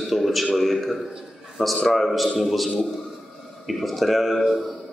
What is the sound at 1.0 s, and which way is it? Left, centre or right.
Speech, right.